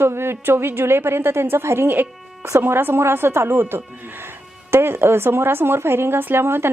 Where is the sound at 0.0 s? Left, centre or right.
Right.